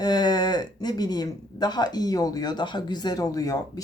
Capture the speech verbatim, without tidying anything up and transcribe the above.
E, ne bileyim daha iyi oluyor, daha güzel oluyor. Bir